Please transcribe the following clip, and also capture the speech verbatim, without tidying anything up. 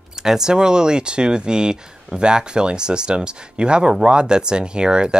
And similarly to the vac filling systems, you have a rod that's in here that